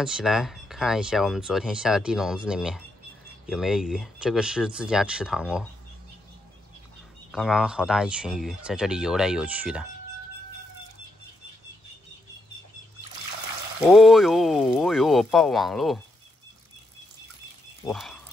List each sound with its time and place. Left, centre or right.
0.0 s speech: centre
7.2 s speech: centre
13.8 s speech: centre
17.8 s speech: centre